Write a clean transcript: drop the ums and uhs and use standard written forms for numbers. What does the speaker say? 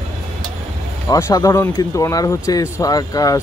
অসাধারণ কিন্তু ওনার হচ্ছে।